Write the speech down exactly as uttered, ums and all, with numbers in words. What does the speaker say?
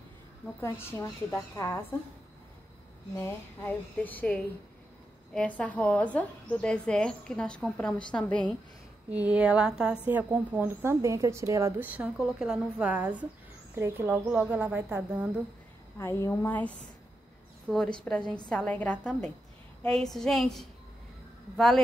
No cantinho aqui da casa, né? Aí eu deixei essa rosa do deserto que nós compramos também. E ela tá se recompondo também, que eu tirei ela do chão e coloquei ela no vaso. Creio que logo, logo ela vai tá dando aí umas flores pra gente se alegrar também. É isso, gente. Valeu!